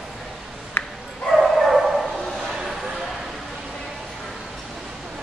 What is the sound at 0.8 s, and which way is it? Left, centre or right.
Dog, left.